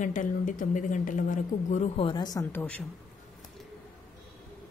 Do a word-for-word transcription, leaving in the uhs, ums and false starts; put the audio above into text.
గంటల నుండి తొమ్మిది గంటల వరకు గురుహోర సంతోషం.